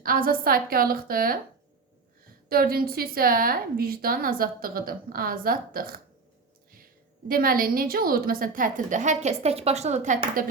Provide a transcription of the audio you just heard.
Azad sahibkarlıqdır. Dördüncüsü isə vicdan azadlığıdır. Azadlıq. Deməli, necə olurdu məsələn tətildə? Hər kəs tək başına da tətildə.